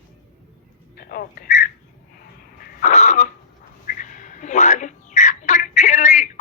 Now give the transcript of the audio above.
Okay. ಹಾ, ಮಾಡಿ. ಬಟ್ಟೆ ಎಲ್ಲ.